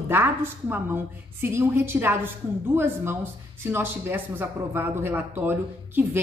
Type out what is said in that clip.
Dados com uma mão seriam retirados com duas mãos se nós tivéssemos aprovado o relatório que vem.